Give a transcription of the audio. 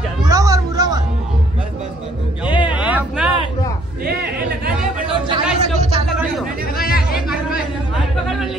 पूरा मार, पूरा मार। बस बस बस। ए अपना ए लगा दे, बटोर लगा, इसके ऊपर लगा। हाथ पकड़।